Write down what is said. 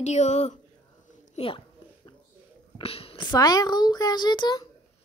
Video, ja, viral gaat zitten.